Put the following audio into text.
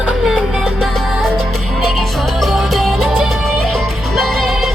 없는 내 맘 내게 줘도 되는지 말해.